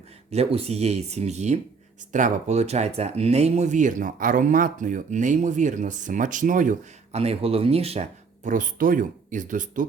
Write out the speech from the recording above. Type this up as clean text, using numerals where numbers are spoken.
Для усієї сім'ї. Страва получається неймовірно ароматною, неймовірно смачною, а найголовніше простою і з доступною.